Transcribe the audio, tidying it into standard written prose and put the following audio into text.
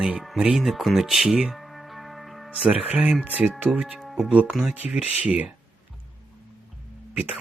Мрійник уночі, зарграєм цвітуть у блокноті вірші. Під.